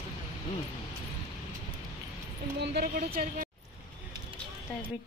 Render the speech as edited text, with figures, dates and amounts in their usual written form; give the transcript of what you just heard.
ମନ୍ଦାର କଢ଼ ଚାରି। ତ ଏବେ।